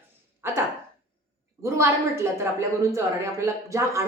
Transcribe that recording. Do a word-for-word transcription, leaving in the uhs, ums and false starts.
आता गुरुवार म्हटलं तर आपल्या गुरूंचा वार आणि आपल्याला जाम.